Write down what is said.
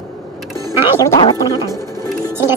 Alright, here we go. What's gonna happen? She didn't give us